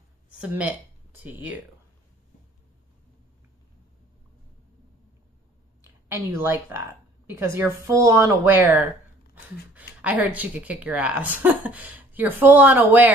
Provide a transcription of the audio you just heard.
Submit to you. And you like that because you're full on aware. I heard she could kick your ass. You're full on aware.